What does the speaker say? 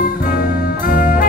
(no speech)